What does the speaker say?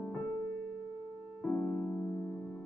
(no speech)